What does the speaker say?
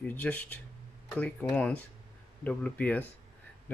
You just click once WPS.